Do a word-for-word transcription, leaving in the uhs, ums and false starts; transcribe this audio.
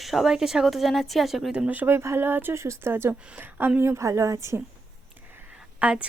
সবাইকে স্বাগত জানাচ্ছি। আশা করি তোমরা সবাই ভালো আছো, সুস্থ আছো। আমিও ভালো আছি। আজ।